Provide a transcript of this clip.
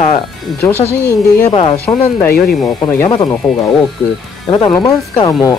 乗車人員で言えば湘南台よりもこの大和の方が多く、またロマンスカーも